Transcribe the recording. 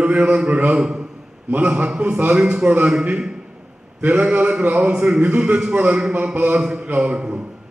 నిలదీయడానికి కాదు, మన హక్కులు సాధించుకోవడానికి, తెలంగాణకు రావాల్సిన నిధులు తెచ్చుకోవడానికి మనం 16 సీట్లు కావాలనుకున్నాం.